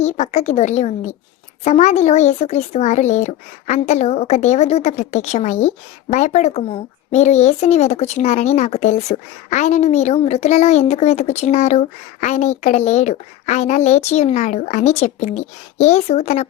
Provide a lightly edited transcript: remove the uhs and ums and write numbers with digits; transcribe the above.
పక్కకి దొర్లి ఉంది. సమాధిలో యేసుక్రీస్తు వారు లేరు. అంతలో ఒక దేవదూత ప్రత్యక్షమయ్యి, భయపడకుము, మీరు యేసుని వెతుకుచున్నారని నాకు తెలుసు. ఆయనను మీరు మృతులలో ఎందుకు వెతుకుచున్నారు? ఆయన ఇక్కడ లేడు, ఆయన లేచి ఉన్నాడు అని చెప్పింది. యేసు తన